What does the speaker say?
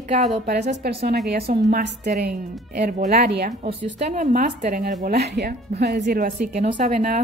Para esas personas que ya son máster en herbolaria, o si usted no es máster en herbolaria, voy a decirlo así, que no sabe nada.